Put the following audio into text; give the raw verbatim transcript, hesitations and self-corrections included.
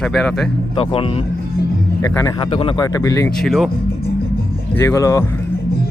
বেড়াতে, তখন এখানে হাতে গোনা কয়েকটা বিল্ডিং ছিল যেগুলো।